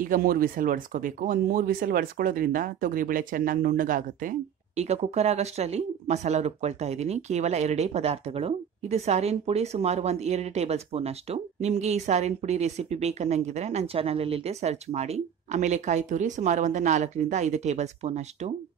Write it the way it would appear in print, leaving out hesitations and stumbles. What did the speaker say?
ಈಗ 3 ವಿಸಲ್ ಒಡೆಸ್ಕೋಬೇಕು. ಒಂದು 3 ವಿಸಲ್ ಒಡೆಸ್ಕೊಳ್ಳೋದ್ರಿಂದ ತೊಗರಿಬೇಳೆ ಚೆನ್ನಾಗಿ ನುಣ್ಣಗಾಗುತ್ತೆ. ಈಗ ಕುಕ್ಕರ್ ಆಗಷ್ಟರಲ್ಲಿ ಮಸಾಲ ರುಬ್ಕೊಳ್ತಾ ಇದ್ದೀನಿ. ಕೇವಲ 2 ಪದಾರ್ಥಗಳು. ಇದು ಸಾರಿನ ಪುಡಿ ಸುಮಾರು ಒಂದು 2 ಟೇಬಲ್ ಸ್ಪೂನ್ ಅಷ್ಟು. ನಿಮಗೆ ಈ ಸಾರಿನ ಪುಡಿ ರೆಸಿಪಿ ಬೇಕನ್ನಂಗಿದ್ರೆ ನನ್ನ ಚಾನಲಲ್ಲಿದೆ, ಸರ್ಚ್ ಮಾಡಿ. ಆಮೇಲೆ ಕಾಯಿ ತುರಿ ಸುಮಾರು ಒಂದು 4ರಿಂದ 5 ಟೇಬಲ್ ಸ್ಪೂನ್ ಅಷ್ಟು.